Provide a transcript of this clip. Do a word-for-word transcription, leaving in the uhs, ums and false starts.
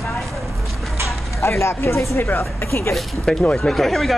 I have napkins. Here, take some paper off. I can't get it. Make noise, make noise. Okay, here we go.